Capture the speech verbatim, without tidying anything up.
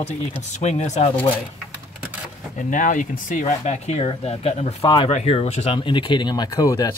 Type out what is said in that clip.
You can swing this out of the way. And now you can see right back here that I've got number five right here, which is I'm indicating in my code that's